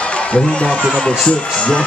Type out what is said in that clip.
The handoff to number 6, Josh.